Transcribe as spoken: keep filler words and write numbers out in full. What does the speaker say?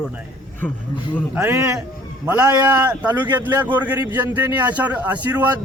आहे आणि मला या तालुक्यातल्या गोरगरीब जनतेने आशीर्वाद.